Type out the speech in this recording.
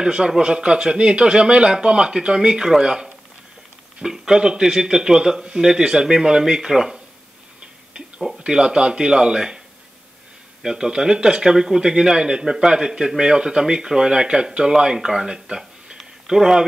Arvoisat katsojat. Niin tosiaan meillähän pamahti toi mikro ja katsottiin sitten tuolta netistä, että millainen mikro tilataan tilalle. Ja nyt tässä kävi kuitenkin näin, että me päätettiin, että me ei oteta mikroa enää käyttöön lainkaan, että turhaa.